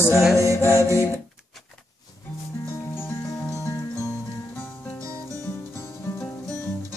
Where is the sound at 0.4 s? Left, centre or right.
Right.